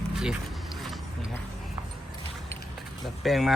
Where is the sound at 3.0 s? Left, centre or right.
Centre.